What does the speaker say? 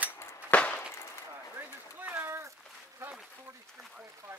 Range is clear. Time is 43.5.